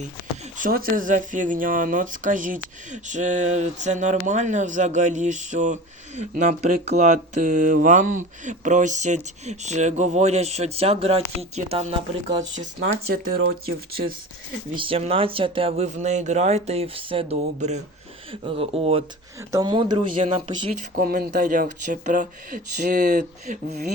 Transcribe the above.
Що це за фігня? Ну от скажіть, що це нормально взагалі, що, наприклад, вам просять, що говорять, що ця гра тільки там, наприклад, 16 років чи з 18, а ви в неї граєте, і все добре. От. Тому, друзі, напишіть в коментарях, чи